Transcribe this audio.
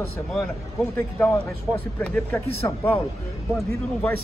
Semana, como tem que dar uma resposta e prender, porque aqui em São Paulo, bandido não vai.